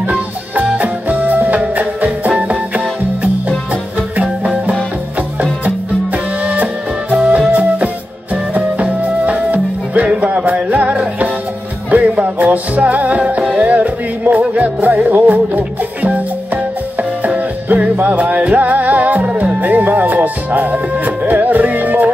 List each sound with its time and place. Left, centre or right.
0.6 s music: right
6.4 s music: right
7.2 s music: centre
8.5 s music: right
17.2 s music: right